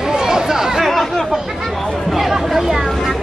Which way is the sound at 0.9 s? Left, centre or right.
Centre.